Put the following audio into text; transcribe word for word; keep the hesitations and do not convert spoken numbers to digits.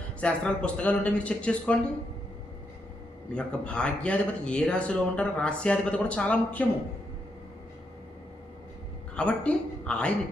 శాస్త్రాల పుస్తకాలు ఉంటే మీరు చెక్ చేసుకోండి. మీ యొక్క భాగ్యాధిపతి ఏ రాశిలో ఉంటారో రాశ్యాధిపతి కూడా చాలా ముఖ్యము. కాబట్టి ఆయన.